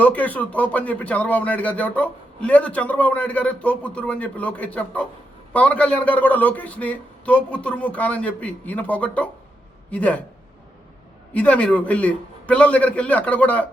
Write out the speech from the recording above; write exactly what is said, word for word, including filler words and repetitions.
లోకేష్ తోపు అని చెప్పి చంద్రబాబు నాయుడు గారు చెప్పటం, లేదు చంద్రబాబు నాయుడు గారే తోపు తురుము అని చెప్పి లోకేష్ చెప్పటం, పవన్ కళ్యాణ్ గారు కూడా లోకేష్ని తోపు తురుము కానని చెప్పి ఈయన పొగట్టం, ఇదే ఇదే మీరు వెళ్ళి పిల్లల దగ్గరికి వెళ్ళి అక్కడ కూడా.